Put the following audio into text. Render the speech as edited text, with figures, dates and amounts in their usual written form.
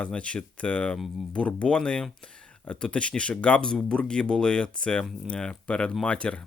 Значить, Бурбони, то точніше Габсбурги були, це передматір.